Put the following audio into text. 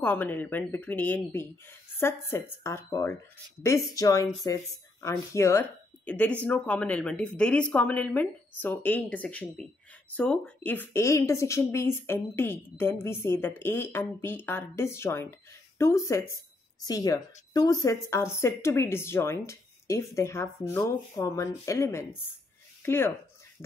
Common element between A and B, such sets are called disjoint sets. And here there is no common element. If there is common element, so A intersection B. So if A intersection B is empty, then we say that A and B are disjoint. Two sets, see here, two sets are said to be disjoint if they have no common elements. Clear?